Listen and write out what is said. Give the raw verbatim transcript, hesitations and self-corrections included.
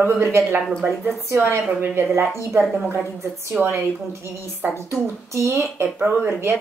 Proprio per via della globalizzazione, proprio per via della iperdemocratizzazione dei punti di vista di tutti e proprio per via